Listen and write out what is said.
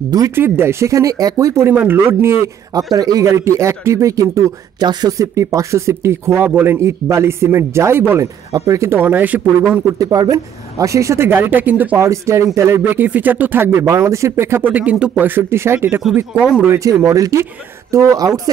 2 trip দেয়, সেখানে একই পরিমাণ লোড নিয়ে আপনারা এই গাড়িটি এক ট্রিপে কিন্তু 400 সেফটি, 500 সেফটি খোয়া বলেন, ইট বালি সিমেন্ট যাই বলেন, আপনারা কিন্তু অনায়াসে পরিবহন করতে পারবেন। আর সেই সাথে গাড়িটা কিন্তু পাওয়ার স্টিয়ারিং, তেলের ব্রেক এই ফিচার তো থাকবে। বাংলাদেশের প্রেক্ষাপটে কিন্তু 65-60 এটা খুবই কম রয়েছে এই মডেলটি। তো।